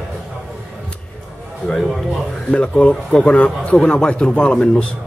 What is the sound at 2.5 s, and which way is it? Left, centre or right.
Speech, centre.